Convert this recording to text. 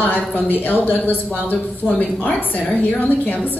Live from the L. Douglas Wilder Performing Arts Center here on the campus.